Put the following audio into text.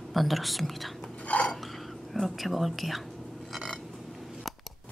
만들었습니다. 이렇게 먹을게요.